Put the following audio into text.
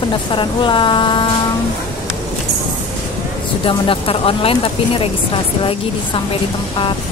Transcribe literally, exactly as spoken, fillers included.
Pendaftaran ulang. Sudah mendaftar online tapi ini registrasi lagi di sampai di tempat.